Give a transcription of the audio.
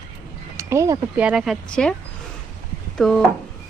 এই দেখো পেয়ারা খাচ্ছে। তো।